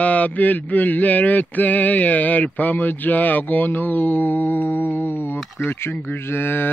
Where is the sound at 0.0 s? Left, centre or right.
Left.